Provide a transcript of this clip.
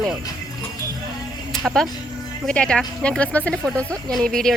അപ്പം നമുക്ക് ടാറ്റാ. ഞാൻ ക്രിസ്മസിന്റെ ഫോട്ടോസ് ഞാൻ ഈ വീഡിയോ.